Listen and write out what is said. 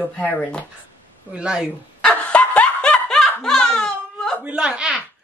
Your parents. We lie. We lie. We lie. Ah.